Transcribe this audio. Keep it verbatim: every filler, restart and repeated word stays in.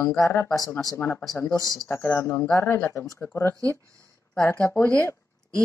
En garra, pasa una semana, pasan dos, se está quedando en garra y la tenemos que corregir para que apoye.